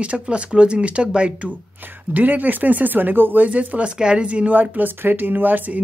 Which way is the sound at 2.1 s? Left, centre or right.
Right.